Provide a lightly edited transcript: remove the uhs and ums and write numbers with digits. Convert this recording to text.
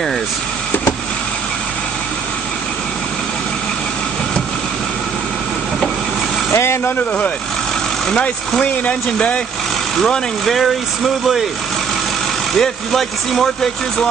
Mirrors. And under the hood. A nice clean engine bay, running very smoothly. If you'd like to see more pictures along